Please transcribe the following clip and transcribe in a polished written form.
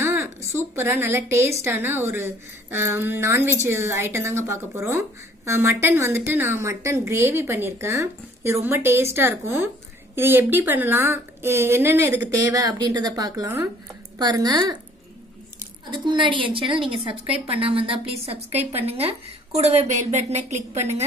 சூப்பராக நல்லா டேஸ்டான ஒரு non veg item தாங்க பார்க்க போகிறோம். மட்டன் வந்துட்டு நான் மட்டன் கிரேவி பண்ணியிருக்கேன். இது ரொம்ப டேஸ்டாக இருக்கும். இது எப்படி பண்ணலாம், என்னென்ன இதுக்கு தேவை அப்படின்றத பார்க்கலாம் பாருங்க. அதுக்கு முன்னாடி என் சேனல் நீங்கள் சப்ஸ்கிரைப் பண்ணாமல் இருந்தால் ப்ளீஸ் சப்ஸ்கிரைப் பண்ணுங்க. கூடவே பெல் பட்டனை கிளிக் பண்ணுங்க.